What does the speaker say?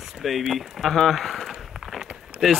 Baby. Uh-huh. There's